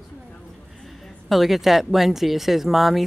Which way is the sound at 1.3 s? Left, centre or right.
Centre.